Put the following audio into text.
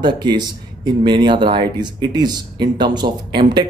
The case in many other IITs. It is in terms of MTech.